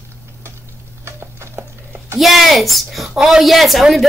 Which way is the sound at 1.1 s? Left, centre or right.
Right.